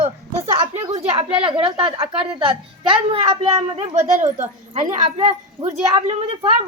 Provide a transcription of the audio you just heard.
तसं आपले गुरुजी आपल्याला घडवतात, आकार देतात. त्यामुळे आपल्यामध्ये बदल होतो आणि आपल्या गुरुजी आपल्यामध्ये फार.